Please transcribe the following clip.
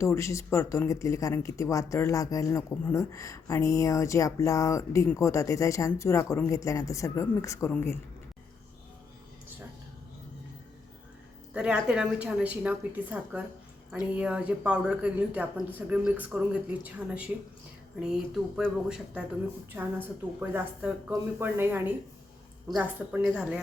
थोडीशीच परतून घेतलेली, कारण की ती वातड लागायला नको म्हणून. आणि जे आपला डिंक होता त्याचा छान चुरा करून घेतला आणि आता सगळं मिक्स करून घेईल. तर यात आहे ना मी छान अशी ना पिठी साखर आणि जे पावडर केली होती आपण ते सगळे मिक्स करून घेतली छान अशी. आणि तूपही बघू शकताय तुम्ही, खूप छान असं तूपही जास्त कमी पण नाही आणि जास्त पण नाही झाले.